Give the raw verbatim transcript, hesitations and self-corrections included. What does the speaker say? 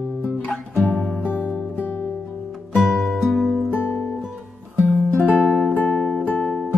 (no speech)